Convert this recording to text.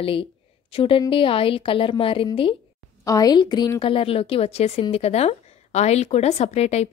చూడండి, oil colour మారింది. Oil green కలర్లోకి వచ్చేసింది కదా. ఆయిల్ కూడా సపరేట్ అయిపోయింది.